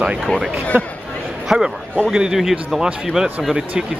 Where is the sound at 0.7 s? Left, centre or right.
Right.